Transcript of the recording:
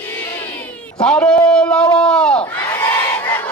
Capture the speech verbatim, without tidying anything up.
सारे लावा.